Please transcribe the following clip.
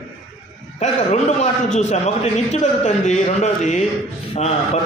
కనుక రెండు మాటలు చూసాం. ఒకటి నిత్యుడగు తండ్రి, రెండోది.